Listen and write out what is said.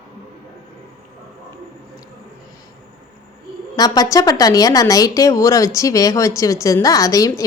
நான் பச்சை பட்டாணியை நான் நைட்டே ஊற வச்சு வேக வச்சு வச்சுருந்தேன். அதையும்.